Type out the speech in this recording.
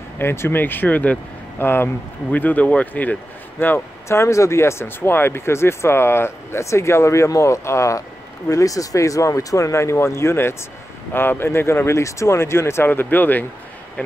And to make sure that we do the work needed. Now, time is of the essence. Why? Because if, let's say Galleria Mall releases phase one with 291 units, and they're going to release 200 units out of the building, and